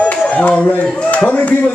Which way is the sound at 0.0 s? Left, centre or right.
Left.